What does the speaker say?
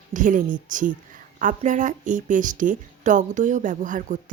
ঢেলে নিচ্ছি। আপনারা এই পেস্টে টক দইও ব্যবহার করতে।